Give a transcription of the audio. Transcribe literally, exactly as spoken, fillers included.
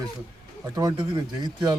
అటువంటిది నేను జగిత్యాల.